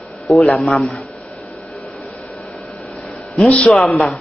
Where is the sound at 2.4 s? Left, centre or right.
Centre.